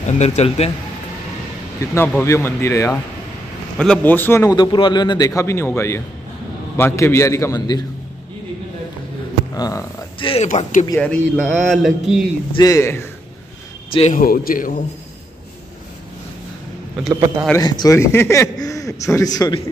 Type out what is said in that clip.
अंदर चलते हैं। कितना भव्य मंदिर है यार, मतलब बोसो ने उदयपुर वालों ने देखा भी नहीं होगा ये बांके बिहारी का मंदिर। हाँ, जय बांके बिहारी लाल की जय, जय हो जय हो। मतलब पता रहे, sorry sorry sorry.